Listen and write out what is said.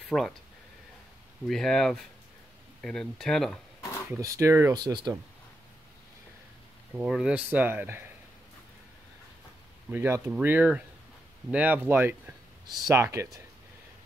Front. We have an antenna for the stereo system. Come over to this side. We got the rear nav light socket.